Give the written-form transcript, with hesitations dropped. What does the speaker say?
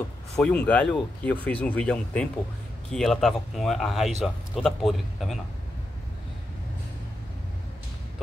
Foi um galho que eu fiz um vídeo há um tempo que ela tava com a raiz, ó, toda podre, tá vendo?